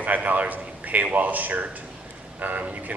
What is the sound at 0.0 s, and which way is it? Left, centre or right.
A man's voice, right.